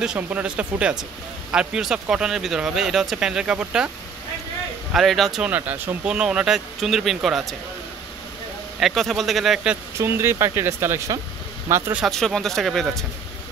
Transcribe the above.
সম্পূর্ণ ড্রেসটা ফুটে আছে আর পিওর সফট কটনের ভিতরে হবে। এটা হচ্ছে প্যান্টের কাপড়টা আর এটা হচ্ছে ওনাটা, সম্পূর্ণ ওনাটায় চুনরি প্রিন্ট করা আছে। এক কথা বলতে গেলে একটা চুনরি party dress collection, মাত্র 750 টাকা পেয়ে যাচ্ছেন।